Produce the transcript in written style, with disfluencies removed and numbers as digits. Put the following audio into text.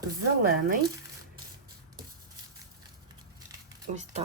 Зелений. Ось так.